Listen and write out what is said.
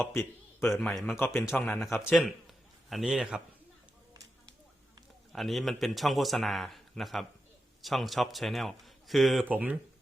ปิดเปิดใหม่มันก็เป็นช่องนั้นนะครับ เช่น อันนี้นะครับ อันนี้มันเป็นช่องโฆษณานะครับ ช่อง Shop Channel คือผม